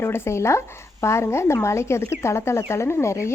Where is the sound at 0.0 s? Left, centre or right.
Left.